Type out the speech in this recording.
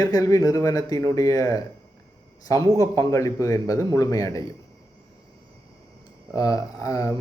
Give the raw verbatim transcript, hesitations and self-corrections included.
உயர்கல்வி நிறுவனத்தினுடைய சமூக பங்களிப்பு என்பது முழுமையடையும்.